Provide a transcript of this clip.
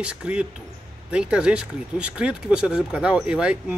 Inscrito. Tem que trazer inscrito. O inscrito que você trazer pro canal, ele vai